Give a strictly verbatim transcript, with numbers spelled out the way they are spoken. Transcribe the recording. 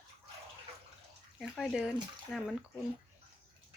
ค่อยๆเดินน้ำมันขุ่น